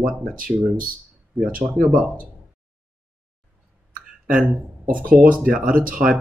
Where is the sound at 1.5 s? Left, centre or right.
Right.